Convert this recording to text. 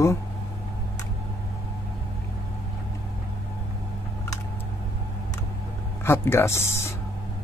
Hot gas.